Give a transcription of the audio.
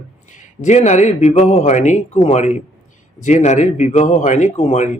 যে নারীর বিবাহ হয়নি কুমারী। যে নারীর বিবাহ হয়নি কুমারী।